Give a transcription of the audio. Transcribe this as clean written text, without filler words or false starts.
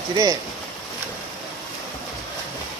Chire.